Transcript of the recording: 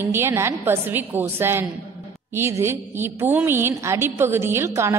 Indian and Pacific Ocean. இது பூமியின் அடிப்பகுதியில் காண.